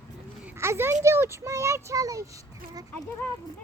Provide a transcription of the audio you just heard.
Az önce uçmaya çalıştı. Acaba burada